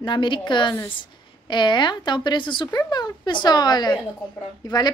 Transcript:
Na Americanas. É, tá um preço super bom, pessoal, olha. Vale a pena comprar. E vale a